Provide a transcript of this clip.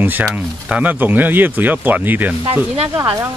香，它那种叶子要短一点。但你那个好像。